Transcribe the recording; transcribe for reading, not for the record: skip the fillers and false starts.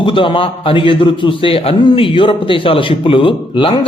దూకుదామా అని ఎదురు చూసే అన్ని యూరప్ దేశాల షిప్పులు లంగ.